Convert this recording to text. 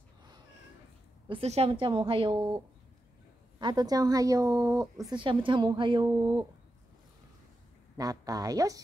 うすしゃむちゃんもおはよう。あとちゃんおはよう。うすしゃむちゃんもおはよう。仲良し。